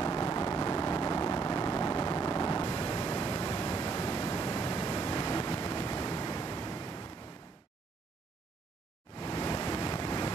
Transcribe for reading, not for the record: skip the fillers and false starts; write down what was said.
(no speech)